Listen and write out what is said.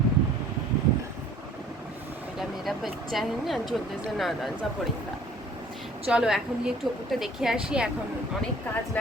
এটা মেরা বাচ্চা है না, छोटे से नादान सा परिंदा। চলো এখন গিয়ে একটু ওপরটা দেখে আসি, এখন অনেক কাজ।